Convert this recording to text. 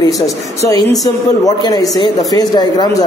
Increases. So in simple, what can I say? The phase diagrams are